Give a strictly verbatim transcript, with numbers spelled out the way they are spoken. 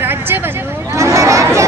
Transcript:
ರಾಜ್ಯವನ್ನು.